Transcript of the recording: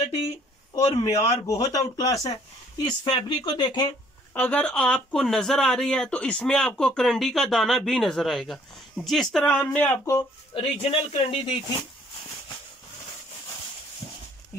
और म्यार बहुत आउट क्लास है। इस फैब्रिक को देखें, अगर आपको नजर आ रही है तो इसमें आपको करंडी का दाना भी नजर आएगा। जिस तरह हमने आपको ओरिजिनल करंडी दी थी।